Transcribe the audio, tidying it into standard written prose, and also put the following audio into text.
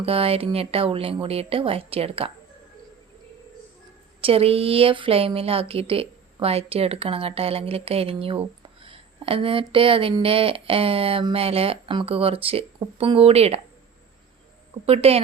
അരിഞ്ഞിട്ട ഉള്ളിയും കൂടിയിട്ട് വഴറ്റിയെടുക്കാം. ചെറിയ ഫ്ലെയിമിലാക്കിയിട്ട് വഴറ്റിയെടുക്കണം കേട്ടോ, അല്ലെങ്കിൽ കരിഞ്ഞു പോവും. എന്നിട്ട് അതിന്റെ മേലെ നമുക്ക് കുറച്ച് ഉപ്പും കൂടി ഇടാം. ഉപ്പിട്ട്.